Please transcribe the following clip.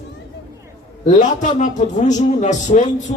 Lata na podwórzu, na słońcu.